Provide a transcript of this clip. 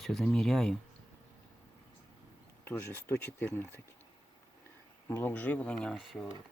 Все заміряю. Тоже 114. Блок живлення ось.